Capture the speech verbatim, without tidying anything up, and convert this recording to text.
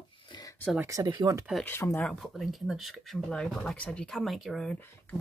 So like I said, if you want to purchase from there, I'll put the link in the description below. But like I said, you can make your own. You can